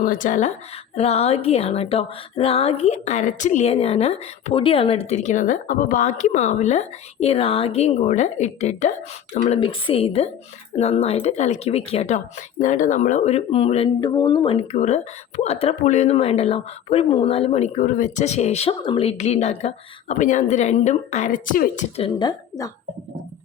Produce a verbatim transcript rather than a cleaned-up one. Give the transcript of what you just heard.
വെച്ചാൽ റാഗിയാണ് കേട്ടോ. റാഗി അരച്ചില്ല, ഞാൻ പൊടിയാണ് എടുത്തിരിക്കുന്നത്. അപ്പോൾ ബാക്കി മാവിൽ ഈ റാഗിയും കൂടെ ഇട്ടിട്ട് നമ്മൾ മിക്സ് ചെയ്ത് നന്നായിട്ട് കലക്കി വെക്കുക കേട്ടോ. എന്നിട്ട് നമ്മൾ ഒരു രണ്ട് മൂന്ന് മണിക്കൂർ, അത്ര പുളിയൊന്നും വേണ്ടല്ലോ, അപ്പോൾ ഒരു മൂന്നാല് മണിക്കൂർ വെച്ച ശേഷം നമ്മൾ ഇഡ്ഡലി ഉണ്ടാക്കുക. അപ്പോൾ ഞാൻ ഇത് രണ്ടും അരച്ച് വെച്ചിട്ടുണ്ട്. ഇതാ.